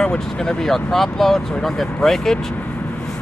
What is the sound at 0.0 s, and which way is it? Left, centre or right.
Speech, centre.